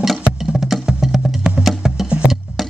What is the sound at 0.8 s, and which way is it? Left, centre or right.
Wood block, centre.